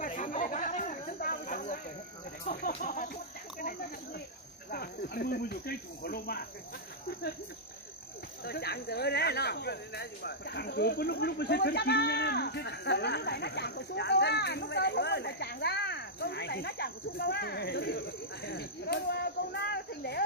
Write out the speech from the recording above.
Ăn mưa mình cái thủ của lô mà. Tôi chẳng giờ đấy nó. Chẳng giờ có lúc mình sẽ thân kinh nha. Câu này nó chẳng của su câu à, lúc câu không phải chẳng ra. Câu này nó chẳng của su câu à. Câu nó thành để.